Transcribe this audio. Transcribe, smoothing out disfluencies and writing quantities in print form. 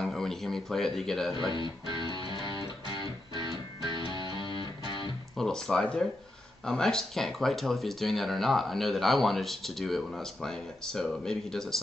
Or when you hear me play it, you get a like little slide there. I actually can't quite tell if he's doing that or not. I know that I wanted to do it when I was playing it, so maybe he does it.